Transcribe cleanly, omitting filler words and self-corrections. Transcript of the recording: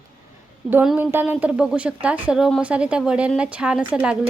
2 मिनिटांनंतर बघू शकता सर्व मसाले त्या वड्यांना छान असं लागले.